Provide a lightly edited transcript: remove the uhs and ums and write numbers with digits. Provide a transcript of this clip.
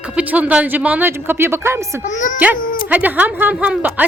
Kapı çalındı anneciğim. Banu'cum kapıya bakar mısın? Gel. Hadi ham ham ham.